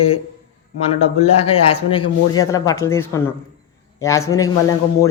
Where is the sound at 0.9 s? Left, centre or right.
Centre.